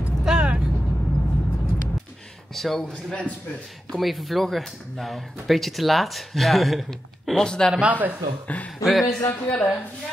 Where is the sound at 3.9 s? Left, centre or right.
Centre.